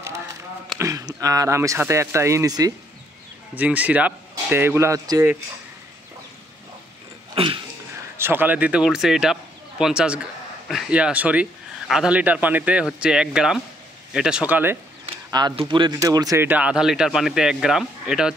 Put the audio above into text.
আর আমি সাথে একটা নিছি জিঙ্ক সিরাপ। তো এগুলা হচ্ছে সকালে দিতে বলছে এটা 50 সরি আধা লিটার পানিতে হচ্ছে 1 গ্রাম, এটা সকালে। আর দুপুরে দিতে বলছে এটা আধা লিটার পানিতে 1 গ্রাম, এটা।